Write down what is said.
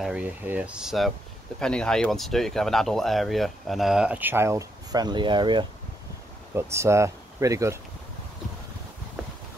Area here, so depending on how you want to do it, you can have an adult area and a child friendly area, but really good.